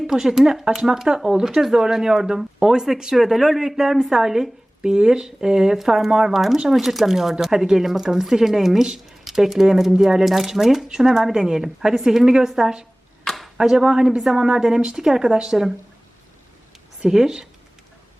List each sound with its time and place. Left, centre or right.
0.1 s speech: centre
17.0 s speech: centre